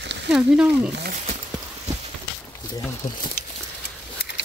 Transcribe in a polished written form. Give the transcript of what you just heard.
เนี่ยพี่น้อง แดงคน